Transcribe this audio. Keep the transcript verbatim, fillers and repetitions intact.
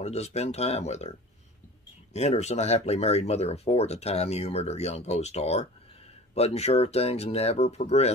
Wanted to spend time with her. Henderson, a happily married mother of four at the time, humored her young co-star, but ensured things never progressed.